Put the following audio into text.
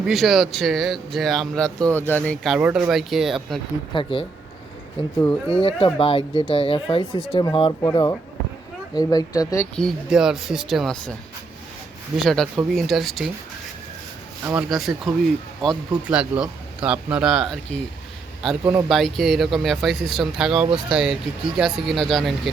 বিষয় হচ্ছে যে আমরা তো জানি কার্বোরেটর বাইকে আপনার কিক থাকে, কিন্তু এই একটা বাইক যেটা এফআই সিস্টেম হওয়ার পরেও এই বাইকটাতে কিক দেওয়ার সিস্টেম আছে। বিষয়টা খুবই ইন্টারেস্টিং, আমার কাছে খুবই অদ্ভুত লাগলো। তো আপনারা আর কি আর কোনো বাইকে এরকম এফআই সিস্টেম থাকা অবস্থায় আর কি কিক আছে কিনা জানেন কি?